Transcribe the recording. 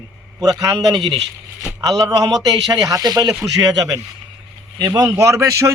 পুরো খানদানি জিনিস। আল্লাহর রহমতে এই শাড়ি হাতে পাইলে খুশি হয়ে যাবেন এবং গর্বের সহিত।